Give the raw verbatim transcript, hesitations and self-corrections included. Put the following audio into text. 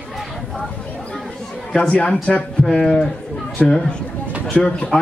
Gaziantep e, Türk, Türk.